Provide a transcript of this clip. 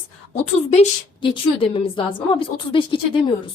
35 geçiyor dememiz lazım ama biz 35 geçe demiyoruz.